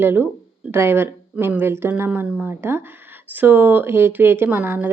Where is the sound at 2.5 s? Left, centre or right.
Right.